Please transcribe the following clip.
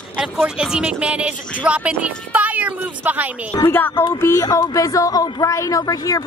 And of course, Izzy McMahon is dropping the fire moves behind me. We got OB, O'Bizzle, O'Brien over here.